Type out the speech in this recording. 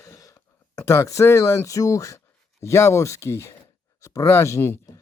Так, цей ланцюг явовський, справжній.